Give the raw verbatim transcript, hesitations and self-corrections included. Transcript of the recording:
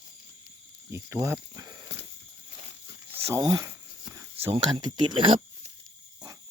อีกตัวครับ สอง สองคันติดๆเลยครับ